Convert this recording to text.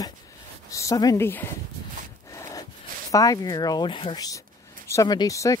75-year-old or 76.